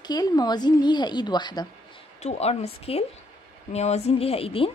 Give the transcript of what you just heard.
Scale موازين ليها ايد واحدة، two arm scale موازين ليها ايدين.